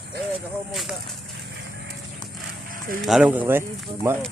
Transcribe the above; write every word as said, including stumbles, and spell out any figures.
Alam ka pre? Ugma.